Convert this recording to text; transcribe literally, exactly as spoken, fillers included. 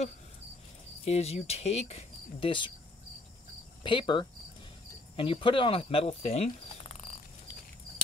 Is you take this paper and you put it on a metal thing.